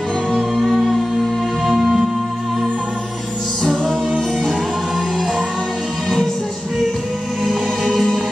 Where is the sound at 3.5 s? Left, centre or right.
Centre.